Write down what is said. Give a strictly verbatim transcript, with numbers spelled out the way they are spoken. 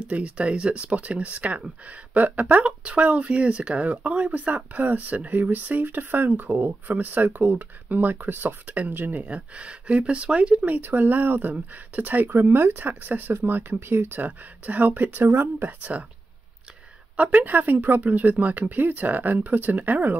These days at spotting a scam, but about twelve years ago I was that person who received a phone call from a so-called Microsoft engineer who persuaded me to allow them to take remote access of my computer to help it to run better. I've been having problems with my computer and put an error log.